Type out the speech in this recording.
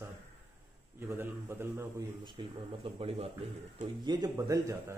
साथ ये बदलना कोई मुश्किल, मतलब बड़ी बात नहीं है। तो ये जब बदल जाता है।